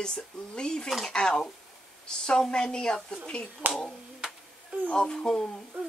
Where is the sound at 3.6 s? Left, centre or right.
Right.